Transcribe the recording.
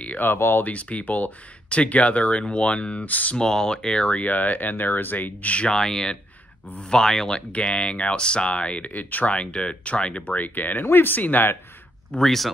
Of all these people together in one small area, and there is a giant violent gang outside trying to break in. And we've seen that recently.